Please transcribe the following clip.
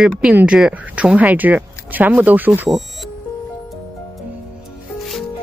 病枝、虫害枝，全部都疏除。